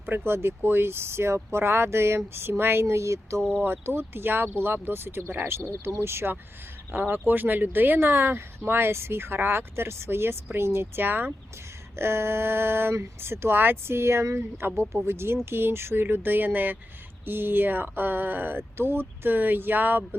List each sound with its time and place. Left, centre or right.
0.0 s speech: right
3.6 s speech: right